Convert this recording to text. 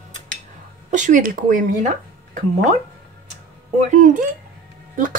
وشوية د الكويمينه كمون، وعندي.